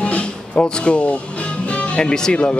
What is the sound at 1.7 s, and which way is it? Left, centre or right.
Speech, left.